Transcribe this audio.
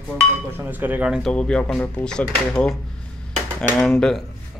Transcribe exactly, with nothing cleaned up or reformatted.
कोई क्वेश्चन इसके रिगार्डिंग तो वो भी आप पूछ सकते हो। एंड।